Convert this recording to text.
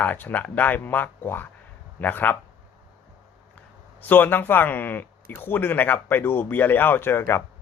าสชนะได้มากกว่า นะครับ ส่วนทางฝั่งอีกคู่หนึ่งนะครับ ไปดูเบียร์เรอัลเจอกับ